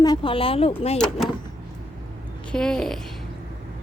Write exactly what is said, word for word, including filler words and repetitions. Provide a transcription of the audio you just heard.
แม่พอแล้วลูกแม่หยุดแล้ว โอเค